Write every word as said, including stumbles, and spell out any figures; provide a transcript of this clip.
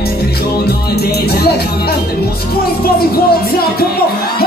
그리고 너에 대해 Scream for me one time, come on.